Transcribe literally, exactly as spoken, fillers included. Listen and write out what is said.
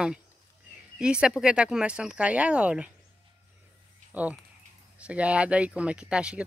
Isso é porque tá começando a cair agora. Ó, essa gaiada aí como é que tá, chega.